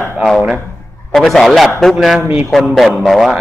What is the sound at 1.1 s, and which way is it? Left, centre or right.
A man's voice, centre.